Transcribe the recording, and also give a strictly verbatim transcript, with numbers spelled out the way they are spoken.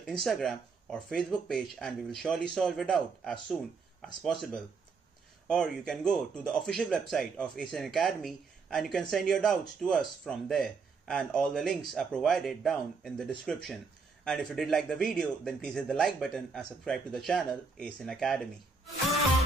Instagram or Facebook page, and we will surely solve it out as soon as possible. Or you can go to the official website of Ace in Academy and you can send your doubts to us from there, and all the links are provided down in the description. And if you did like the video, then please hit the like button and subscribe to the channel Ace in Academy.